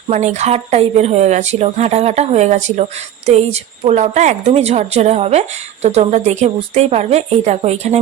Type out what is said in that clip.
মানে ঘাট টাইপের হয়ে গেছিলো, ঘাঁটা ঘাঁটা হয়ে গেছিলো। তো এই পোলাওটা একদমই ঝরঝরে হবে, তো তোমরা দেখে বুঝতেই পারবে। এই দেখো এখানে।